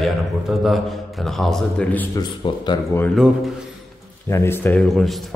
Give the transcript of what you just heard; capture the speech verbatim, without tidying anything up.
Yəni burada da yəni hazırdır, lüstr spotlar qoyulub. Yəni istəyə uyğun istifadə.